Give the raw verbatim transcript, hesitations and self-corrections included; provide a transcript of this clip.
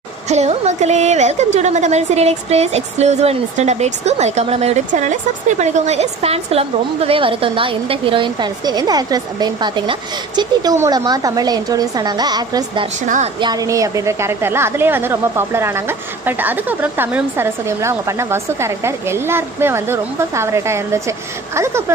Hello மக்களே, welcome to நம்ம Tamil serial express. Exclusive and instant அப்டேட்ஸ்க்கு மறக்காம நம்ம யூடியூப் சேனலை சப்ஸ்கிரைப் பண்ணிக்கோங்க. எஸ், ஃபேன்ஸ்க்கெல்லாம் ரொம்பவே வருத்தம் தான் இந்த ஹீரோயின் ஃபேன்ஸ்க்கு. எந்த ஆக்ட்ரஸ் அப்படின்னு பார்த்தீங்கன்னா சித்தி டூ மூலமாக தமிழில் இன்ட்ரோடியூஸ் ஆனாங்க ஆக்ட்ரஸ் தர்ஷனா யாழினி அப்படின்ற கேரக்டரில். அதுலேயே வந்து ரொம்ப பாப்புலர் ஆனாங்க. பட் அதுக்கப்புறம் தமிழும் சரஸ்வதியும்லாம் அவங்க பண்ண வசு கேரக்டர் எல்லாருக்குமே வந்து ரொம்ப ஃபேவரட்டாக இருந்துச்சு. அதுக்கப்புறம்.